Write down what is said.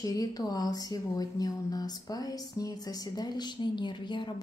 Ритуал сегодня у нас поясница, седалищный нерв. Я